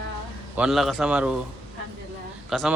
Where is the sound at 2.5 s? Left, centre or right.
Centre.